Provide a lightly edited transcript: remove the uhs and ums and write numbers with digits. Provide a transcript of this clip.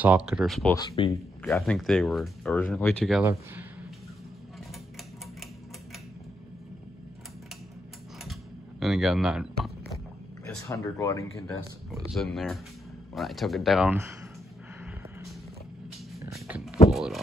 Socket are supposed to be, I think they were originally together. And again, that this 100 watt incandescent was in there when I took it down. Here, I can pull it off.